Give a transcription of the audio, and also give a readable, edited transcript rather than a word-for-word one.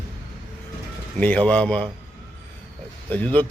ની હવામાં. હજુ તો.